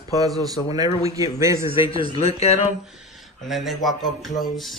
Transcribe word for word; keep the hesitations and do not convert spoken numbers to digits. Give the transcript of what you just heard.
Puzzles. So whenever we get visits, they just look at them and then they walk up close.